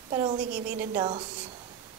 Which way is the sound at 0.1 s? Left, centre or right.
Centre.